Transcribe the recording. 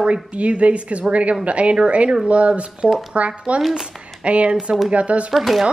Review these because we're going to give them to Andrew. Andrew loves pork cracklins, and so we got those for him.